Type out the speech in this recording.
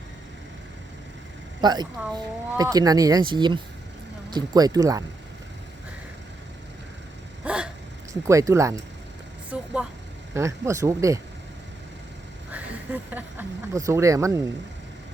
ปะ เขา ไปกินอันนี้ยังสิอิ่ม กินกล้วยตุหลาน กินกล้วยตุหลาน สุกบ่ ฮะบ่สุกเด้ บ่สุกเด้มัน